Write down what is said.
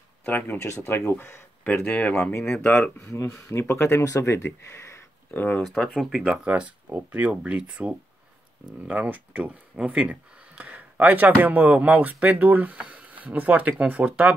Trag eu, încerc să trag eu perdele la mine, dar din păcate nu se vede. Stați un pic dacă aș opri eu blițul, dar nu știu, în fine. Aici avem mousepad-ul, nu foarte confortabil.